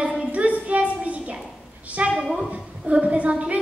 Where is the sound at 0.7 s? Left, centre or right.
Right.